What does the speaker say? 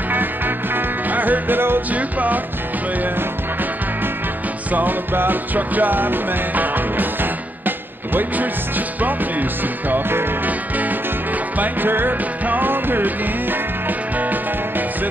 I heard that old jukebox playing a song about a truck driving man. The waitress just brought me some coffee. I thanked her, called her again. I said,